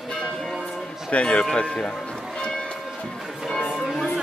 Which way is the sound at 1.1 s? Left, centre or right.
Left.